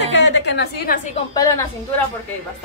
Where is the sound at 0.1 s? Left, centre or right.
Left.